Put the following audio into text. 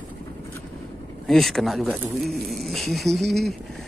Ih, kena juga tuh. Ih.